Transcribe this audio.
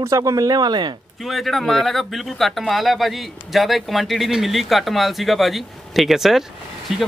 Suits आपको मिलने वाले हैं। क्यों ये जेड़ा माल हैगा बिल्कुल घट माल है भाजी, ज्यादा क्वांटिटी नहीं मिली, घट माल सीगा भाजी। ठीक है सर। ठीक है।